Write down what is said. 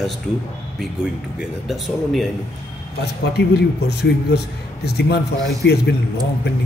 Has to be going together. That's all only I know. As party, will you pursue it? Because this demand for ILP has been long pending.